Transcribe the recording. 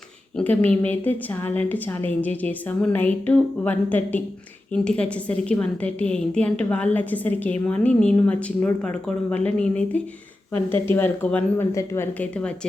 ఇంకా మేమైతే చాలా అంటే చాలా ఎంజాయ్ చేసాము. నైట్ 1:30 ఇంటికి వచ్చేసరికి 1:30 అయింది. అంటే వాళ్ళు వచ్చేసరికి ఏమో అని నేను మా చిన్నోడు పడుకోవడం వల్ల నేనైతే 1:30 వరకు 1:30 వరకు అయితే వచ్చేసాను.